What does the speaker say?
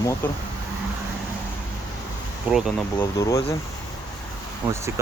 Мотор. Продана була в дорозі. Ось цікаво.